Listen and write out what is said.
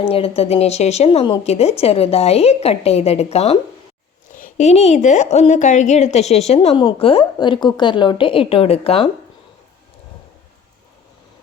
കളഞ്ഞെടുത്തതിന് ശേഷം നമുക്കിത് ചെറുതായി കട്ട് ചെയ്തെടുക്കാം. ഇനി ഇത് ഒന്ന് കഴുകിയെടുത്ത ശേഷം നമുക്ക് ഒരു കുക്കറിലോട്ട് ഇട്ട് കൊടുക്കാം.